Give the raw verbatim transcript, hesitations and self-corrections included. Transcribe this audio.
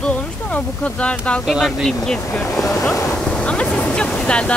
Olmuştu ama bu kadar dalgayı ben ilk kez görüyorum. Ama sesi çok güzeldi.